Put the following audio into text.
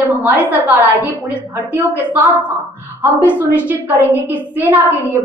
जब हमारी सरकार आएगी, पुलिस भर्तियों के साथ साथ हम भी सुनिश्चित करेंगे कि सेना के लिए।